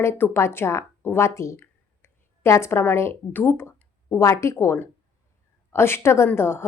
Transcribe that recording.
तुपाच्या वाती, त्याचप्रमाणे धूप वाटिकोन, अष्टगंध.